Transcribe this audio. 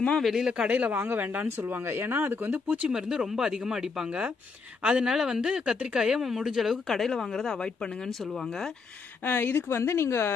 வெளியில் கடையில் வாங்க வேண்டாம்னு சொல்லுவாங்க. ஏன்னா அதுக்கு வந்து பூச்சி மருந்து ரொம்ப அதிகமாக அடிப்பாங்க. அதனால வந்து கத்திரிக்காயை முடிஞ்ச அளவுக்கு கடையில் வாங்குறத அவாய்ட் பண்ணுங்கன்னு சொல்லுவாங்க. இதுக்கு வந்து நீங்கள்